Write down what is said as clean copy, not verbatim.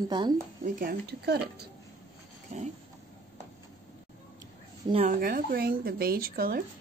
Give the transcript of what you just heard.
And then we're going to cut it. Okay. Now we're going to bring the beige color.